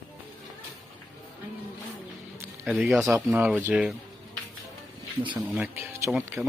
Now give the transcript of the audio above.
এদিকে আছে আপনার ওই যে দেখছেন অনেক চমৎকার।